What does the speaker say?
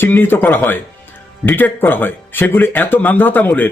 চিহ্নিত করা হয়, ডিটেক্ট করা হয়, সেগুলি এত মান্ধাতামলের।